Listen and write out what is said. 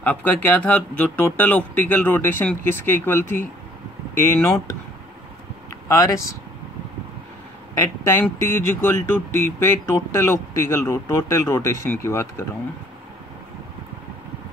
आपका क्या था, जो total optical rotation किसके इक्वल थी, A naught R S। At time t is equal to T पे टोटल रोटेशन की बात कर रहा हूँ।